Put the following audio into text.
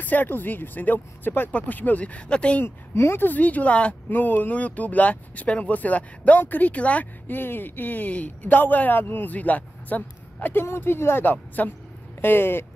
Certo os vídeos, entendeu? Você pode curtir meus vídeos. Lá tem muitos vídeos lá no YouTube lá, esperando você lá. Dá um clique lá e dá uma olhada nos vídeos lá, sabe? Aí tem muito vídeo legal, sabe?